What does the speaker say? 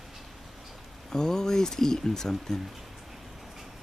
Always eating something.